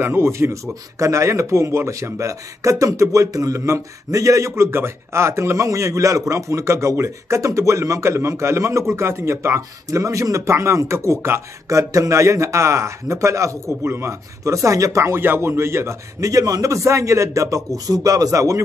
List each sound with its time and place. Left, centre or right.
0.0 s a man's voice: right
15.1 s a man's voice: right
16.2 s speech: right
17.8 s speech: right